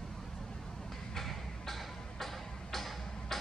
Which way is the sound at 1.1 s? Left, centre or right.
Centre.